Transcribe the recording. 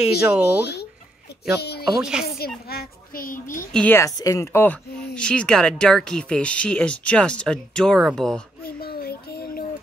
Days old. Yep. Oh, yes. Baby. Yes, and oh, she's got a darky face. She is just adorable. Wait, Mom, I didn't know.